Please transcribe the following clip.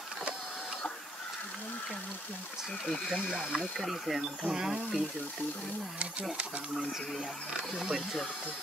एकदम लाल करी से मतलब पी जो तू।